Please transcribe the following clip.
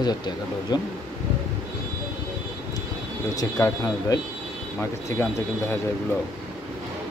টাকা ডজন। এটা হচ্ছে কারখানার ব্যাগ। মার্কেট থেকে আনতে গেলে দেখা যায় এগুলো।